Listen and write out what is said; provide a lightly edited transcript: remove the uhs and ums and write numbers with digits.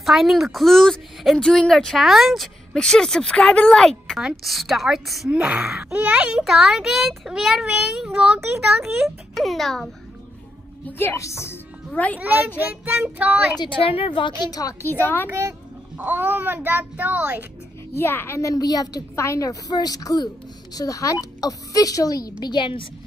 Finding the clues and doing our challenge, make sure to subscribe and like. Hunt starts now. We are in Target. We are wearing walkie-talkies. No. Yes. Right, Let's get some toys. We have to turn our walkie-talkies on. Get all the toys. Yeah, and then we have to find our first clue. So the hunt officially begins.